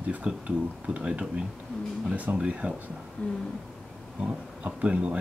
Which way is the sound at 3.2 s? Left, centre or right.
Left.